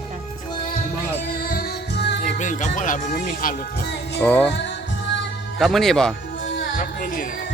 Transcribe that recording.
มาครับนี่เป็นกับพ่อหลานผมไม่มีค่ารถครับ โอ้กลับมื้อนี้บ่ ครับมื้อนี้นะครับ